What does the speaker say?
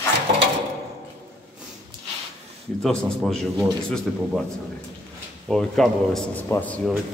I to sam složio gore, sve ste pobacali. Ove kablove sam spasio, ove.